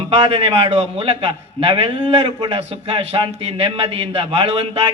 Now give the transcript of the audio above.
ಸಂಪಾದನೆ ಮಾಡುವ ಮೂಲಕ ನಾವೆಲ್ಲರೂ ಕೂಡ ಸುಖ, ಶಾಂತಿ, ನೆಮ್ಮದಿಯಿಂದ ಬಾಳುವಂತಾಗಿ.